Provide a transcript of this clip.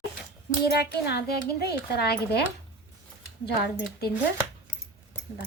ನೀರು ಹಾಕಿ ನಾದಾಗಿಂದ ಈ ಥರ ಆಗಿದೆ ಜೋಳದ ಹಿಟ್ಟಿಂದು.